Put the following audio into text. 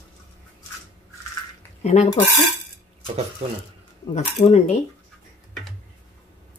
శనగపప్పు ఒక స్పూన్. ఒక స్పూన్ అండి.